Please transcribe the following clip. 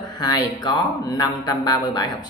2 có 537 học.